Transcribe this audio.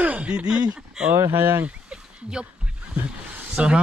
दीदी और हयांग। सो।